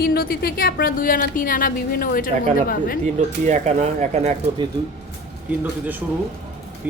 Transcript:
3 রতি থেকে আপনারা 2 আনা 3 আনা বিভিন্ন ওয়েটের মধ্যে পাবেন। 3 রতি, 1 আনা, 1 আনা 1 রতি, 2 3 রতিতে শুরু।